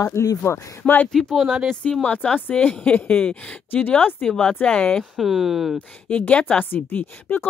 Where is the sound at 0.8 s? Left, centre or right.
Left.